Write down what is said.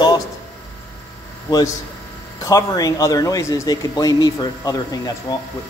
Exhaust was covering other noises, they could blame me for other thing that's wrong.